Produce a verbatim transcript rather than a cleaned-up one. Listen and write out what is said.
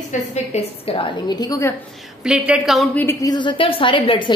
Specific test करा लेंगे, ठीक हो गया। प्लेटलेट काउंट भी डिक्रीज हो सकता है और सारे ब्लड सेल।